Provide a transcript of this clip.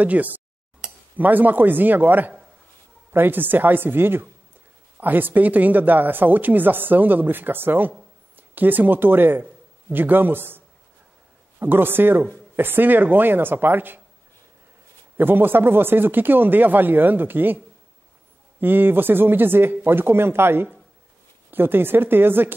Disso. Mais uma coisinha agora, para a gente encerrar esse vídeo, a respeito ainda dessa otimização da lubrificação, que esse motor é, digamos, grosseiro, é sem vergonha nessa parte. Eu vou mostrar para vocês o que que eu andei avaliando aqui e vocês vão me dizer, pode comentar aí, que eu tenho certeza que